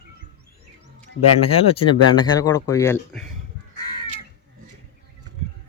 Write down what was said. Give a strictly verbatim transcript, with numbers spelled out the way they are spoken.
బెండకాయలు వచ్చినాయి, బెండకాయలు కూడా కొయ్యాలి.